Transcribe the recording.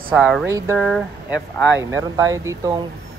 Sa Raider FI, meron tayo ditong